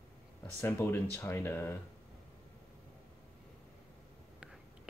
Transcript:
Assembled in China.